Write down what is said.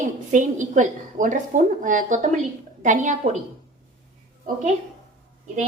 Same equal 1.5 spoon கொத்தமல்லி தனியா பொடி. ஓகே, இதை.